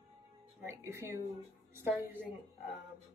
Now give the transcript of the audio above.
Like if you start using